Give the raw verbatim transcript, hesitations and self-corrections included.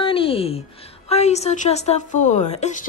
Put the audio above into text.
Honey, why are you so dressed up for? It's